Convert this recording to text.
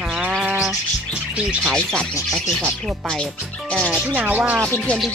ที่ขายสัตว์เนี่ยปศุสัตว์ทั่วไปแต่พี่นาว่าเพื่อนๆ